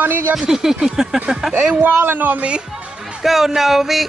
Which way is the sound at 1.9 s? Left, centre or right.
Right.